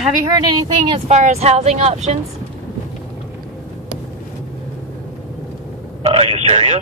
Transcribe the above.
Have you heard anything as far as housing options? Are you serious?